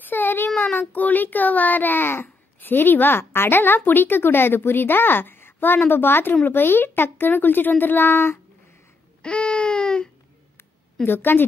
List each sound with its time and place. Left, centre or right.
0.0 s a sound: left
0.7 s a child's voice: left
9.2 s baby cry: centre
11.1 s a child's voice: left